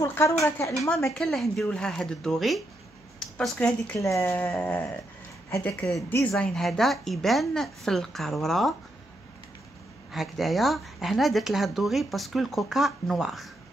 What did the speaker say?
القاروره تاع الماء ما كان له نديروا لها هاد ال doré parce que هذاك ال design هذا يبان في القاروره هكذايا. هنا درت لها ال doré parce que الكوكا noir.